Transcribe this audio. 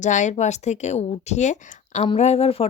জায়ের পাশ থেকে উঠিয়ে আমরা এবার।